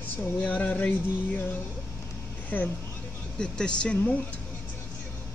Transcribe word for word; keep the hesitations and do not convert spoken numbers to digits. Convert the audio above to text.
So we are already uh, have the testing mode.